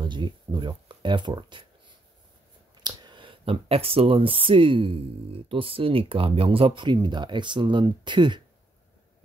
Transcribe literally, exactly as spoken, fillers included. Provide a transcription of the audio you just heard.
에너지, 노력, effort. 다음 excellence 또 쓰니까 명사풀입니다. excellent.